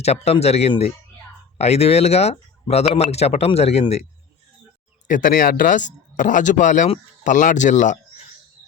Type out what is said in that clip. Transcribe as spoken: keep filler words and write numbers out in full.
చెప్పడం జరిగింది. ఐదు వేలుగా బ్రదర్ మనకి చెప్పటం జరిగింది. ఇతని అడ్రస్ రాజుపాలెం, పల్నాడు జిల్లా.